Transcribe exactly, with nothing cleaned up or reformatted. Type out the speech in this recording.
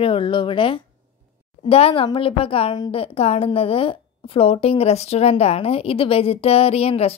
ഉള്ളൂ ഇവിടെ. ഇതാ നമ്മളിപ്പോൾ കണ്ട് കാണുന്നത് ഫ്ലോട്ടിംഗ് റെസ്റ്റോറന്റ് ആണ്. ഇത് വെജിറ്റേറിയൻ.